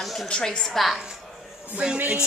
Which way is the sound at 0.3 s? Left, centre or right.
Centre.